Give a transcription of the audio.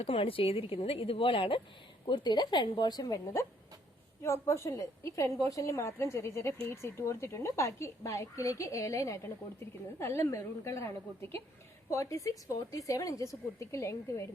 ാണ് ചെയ്തിരിക്കുന്നത്. ഇതുപോലാണ് കുർത്തിയുടെ front portion വരുന്നത്. യോക്ക് പോർഷനിൽ, ഈ ഫ്രണ്ട് പോർഷനിൽ മാത്രം ചെറിയ ചെറിയ പ്ലീറ്റ്സ് ഇട്ട് കൊടുത്തിട്ടുണ്ട്. ബാക്കി ബാക്കിലേക്ക് എ ലൈൻ ആയിട്ടാണ് കൊടുത്തിരിക്കുന്നത്. നല്ല മെറൂൺ കളറാണ് കുർത്തിക്ക്. 46-47 ഇഞ്ചസ് കുർത്തിക്ക് ലെങ്ത് വരുന്നത്.